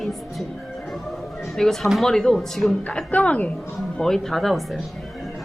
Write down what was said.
미스트. 그리고 잔머리도 지금 깔끔하게 거의 다 잡았어요.